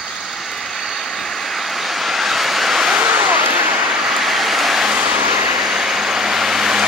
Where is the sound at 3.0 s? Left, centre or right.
Right.